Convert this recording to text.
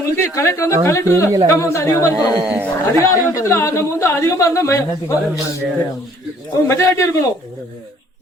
உங்களுக்கு கலெக்டர் வந்தா கலெக்டர் நம்ம வந்து அதிகமா இருக்கணும். அதிகார வர்க்கத்துல நம்ம வந்து அதிகமா இருந்தா மெஜாரிட்டி இருக்கணும்.